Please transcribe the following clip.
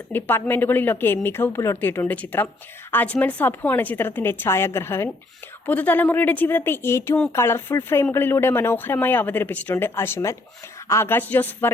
ഡിപ്പാർട്ട്മെന്റുകളിലൊക്കെ മികവ് പുലർത്തിയിട്ടുണ്ട് ചിത്രം. അജ്മൽ സാബുവാണ് ചിത്രത്തിന്റെ ഛായാഗ്രാഹകൻ. പുതുതലമുറയുടെ ജീവിതത്തെ ഏറ്റവും കളർഫുൾ ഫ്രെയിമുകളിലൂടെ മനോഹരമായി അവതരിപ്പിച്ചിട്ടുണ്ട് അജ്മൽ. ആകാശ് ജോസഫ്.